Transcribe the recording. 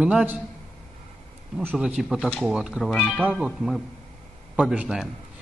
Ну, что-то типа такого открываем так вот, мы побеждаем.